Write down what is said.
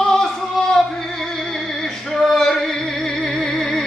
Sapi chérie.